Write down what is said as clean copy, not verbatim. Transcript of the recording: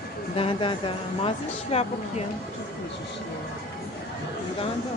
Да. Магазин шляпок є. Да.